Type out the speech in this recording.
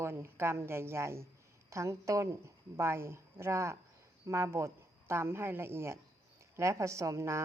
นกำใหญ่ๆ ทั้งต้น ใบ ราก มาบดตำให้ละเอียด และผสมน้ำ